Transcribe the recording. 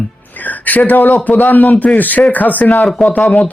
সেটা হলো প্রধানমন্ত্রী শেখ হাসিনার কথা মতো।